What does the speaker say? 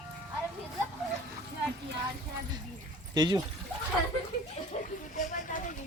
Teju.